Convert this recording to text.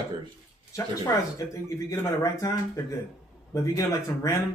Checkers fries, if you get them at the right time, they're good. But if you get them like some random